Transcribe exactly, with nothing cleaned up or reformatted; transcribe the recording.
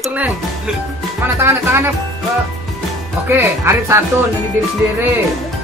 Hitung, Neng. Mana tangannya? Tangannya. Uh, Oke, Arif satu, nunjuk diri sendiri.